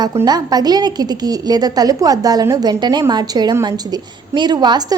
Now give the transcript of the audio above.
కాకుండా పగిలిన కిటికీ లేదా తలుపు అద్దాలను వెంటనే మార్చేయడం మంచిది. మీరు వాస్తు.